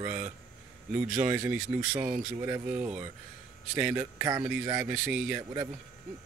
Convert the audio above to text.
New joints and these new songs or whatever, or stand-up comedies I haven't seen yet, whatever.